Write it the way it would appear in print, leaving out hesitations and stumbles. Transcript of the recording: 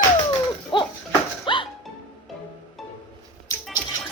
어?